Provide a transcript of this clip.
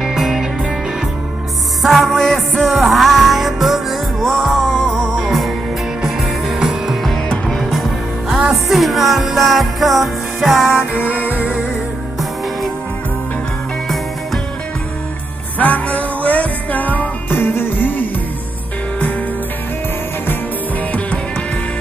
Somewhere so high above this wall, I see my light come shining from the west down to the east.